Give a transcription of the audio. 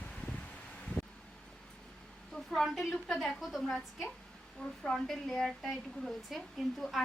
তো ফ্রন্টের লুকটা দেখো তোমরা আজকে। ওর ফ্রন্টের লেয়ারটা এটুকু রয়েছে, কিন্তু।